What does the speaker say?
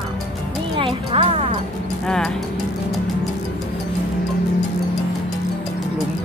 นี่ไงค่ะ หลุม